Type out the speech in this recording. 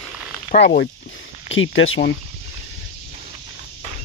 Probably keep this one.